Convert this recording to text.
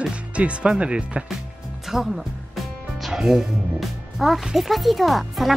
Чи испанаар ярь та. Цоогмо. Цоогмо. Oh, despacito.